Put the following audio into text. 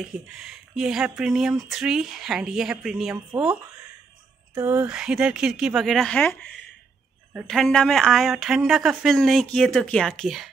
देखिए ये है प्रीमियम 3 एंड ये है प्रीमियम 4। तो इधर खिड़की वगैरह है। ठंडा में आए और ठंडा का फील नहीं किए तो क्या किए।